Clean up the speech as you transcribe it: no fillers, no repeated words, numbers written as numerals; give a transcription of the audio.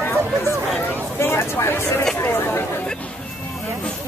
That's why I'm sitting.